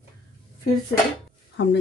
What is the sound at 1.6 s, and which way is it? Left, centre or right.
Speech, left.